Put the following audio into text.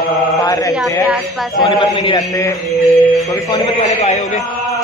बाहर रहते हैं, सोनीपत में नहीं रहते, क्योंकि सोनीपत वाले तो आए होंगे।